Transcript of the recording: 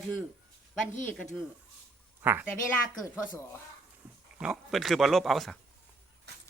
ถืก วันที่ก็ถืก ฮะ แต่เวลาเกิด พ.ศ. เนาะ เพิ่นคือบ่ลบเอาซะ